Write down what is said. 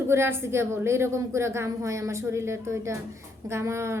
করে আসছি কেবল, এইরকম করে ঘাম হয় আমার শরীরে। তো এটা ঘামা।